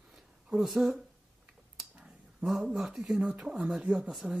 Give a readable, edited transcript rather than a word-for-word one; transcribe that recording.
خلاصه ما وقتی که اینا تو عملیات مثلا.